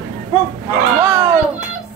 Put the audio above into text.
Whoa!